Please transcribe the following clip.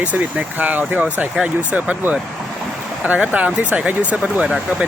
Service ใน cloud ที่เราใส่แค่ user password อะไรก็ตามที่ใส่แค่ user password อะก็เป็น